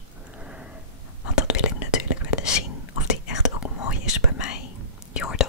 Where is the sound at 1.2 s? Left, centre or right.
Left.